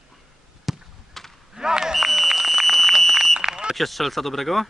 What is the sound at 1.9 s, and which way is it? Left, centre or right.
Smoke detector, centre.